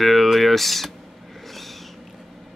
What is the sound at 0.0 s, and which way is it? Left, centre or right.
Speech, centre.